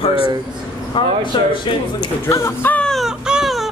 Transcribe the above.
Birds are chirping. She was looking for drugs.